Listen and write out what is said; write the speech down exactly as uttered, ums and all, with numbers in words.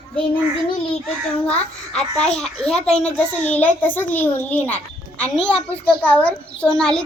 दैनंदिनी लिहिते तेव्हा आता ह्या ह्या ताईनं जसं लिहिलं आहे तसंच लिहून लिहिणार. आणि या पुस्तकावर सोनाली.